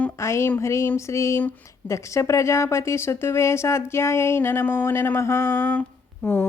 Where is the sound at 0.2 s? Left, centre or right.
Left.